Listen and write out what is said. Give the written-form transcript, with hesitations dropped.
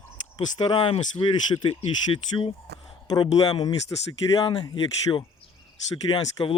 Постараємось вирішити і ще цю проблему міста Сокиряни, якщо сокирянська влада.